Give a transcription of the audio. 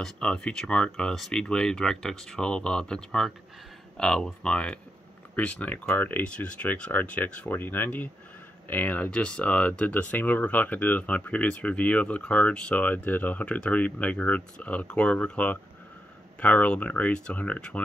Futuremark Speedway DirectX 12 benchmark with my recently acquired ASUS Strix RTX 4090. And I just did the same overclock I did with my previous review of the card. So I did 130 megahertz core overclock, power limit raised to 120